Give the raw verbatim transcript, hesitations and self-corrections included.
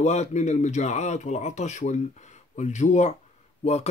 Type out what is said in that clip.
من المجاعات والعطش والجوع.